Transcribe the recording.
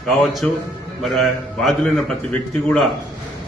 కావచ్చు, మరి బాధ్యులైన ప్రతి వ్యక్తి కూడా.